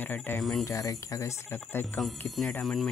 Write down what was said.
मेरा डायमंड जा रहा है क्या गाइस, लगता है कम कितने डायमंड में।